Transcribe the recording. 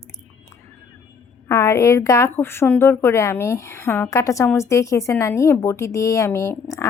আর এর গা খুব সুন্দর করে আমি কাঁটা চামচ দিয়ে খেসে না নিয়ে বটি দিয়েই আমি।